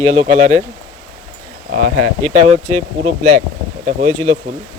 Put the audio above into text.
Yellow কালারের। হ্যাঁ, এটা হচ্ছে পুরো ব্ল্যাক, এটা হয়েছিল ফুল।